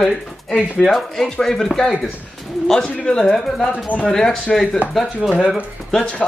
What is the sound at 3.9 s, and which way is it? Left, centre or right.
Speech, left.